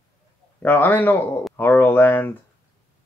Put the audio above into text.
Yeah, I mean, Horrorland.